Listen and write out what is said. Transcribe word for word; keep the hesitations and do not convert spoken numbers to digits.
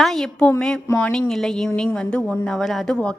நான் எப்போவுமே மார்னிங் இல்லை ஈவினிங் வந்து ஒன் ஹவர் அது வாக்கிங்.